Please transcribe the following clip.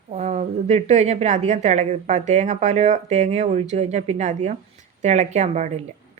ഇതിട്ട് കഴിഞ്ഞാൽ പിന്നെ അധികം തേങ്ങാപ്പാലോ തേങ്ങയോ ഒഴിച്ച് കഴിഞ്ഞാൽ പിന്നെ അധികം തിളയ്ക്കാൻ പാടില്ല.